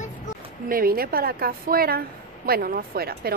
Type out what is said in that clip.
Me vine para acá afuera, bueno, no afuera, pero